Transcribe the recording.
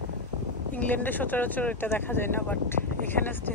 ইংল্যান্ডে সচরাচর এটা দেখা যায় না, বাট এখানে।